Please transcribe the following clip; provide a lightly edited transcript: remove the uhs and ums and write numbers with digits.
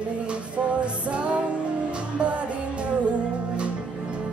Me for somebody new.